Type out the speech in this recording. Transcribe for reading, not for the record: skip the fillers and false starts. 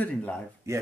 Din live. Ja.